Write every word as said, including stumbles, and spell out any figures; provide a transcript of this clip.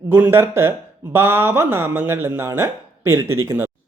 Gundert ഭാവനാമങ്ങൾ എന്നാണ് പേരിട്ടിരിക്കുന്നത്.